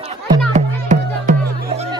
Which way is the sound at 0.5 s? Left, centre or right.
Right.